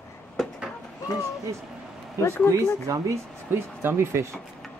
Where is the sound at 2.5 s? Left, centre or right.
Right.